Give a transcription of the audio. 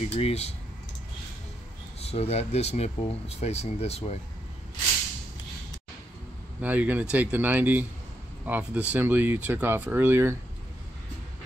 Degrees so that this nipple is facing this way. Now you're going to take the 90 off of the assembly you took off earlier.